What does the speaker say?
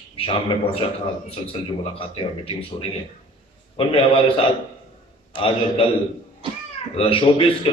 शाम में पहुंचा था। मुसलसल जो मुलाकातें और मीटिंग्स हो रही हैं, उनमें हमारे साथ आज और कल शोबिज़ के।